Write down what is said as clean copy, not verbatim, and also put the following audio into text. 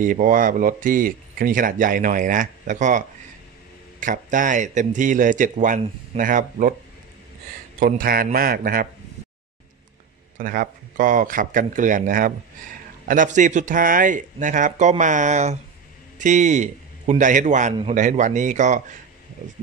เพราะว่าเป็นรถที่มีขนาดใหญ่หน่อยนะ แล้วก็ ขับได้เต็มที่เลย 7 วันนะครับ รถ ทนทานมากนะครับ ก็ขับกันเกลื่อนนะครับ อันดับ 10 สุดท้ายนะครับ ก็มา ที่ Hyundai H1 Hyundai H1 นี้ก็